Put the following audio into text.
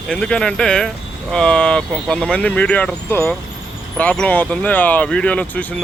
ఎందుకనంటే కొంతమంది మీడియేటర్తో ప్రాబ్లం అవుతుంది. ఆ వీడియోలో చూసిన.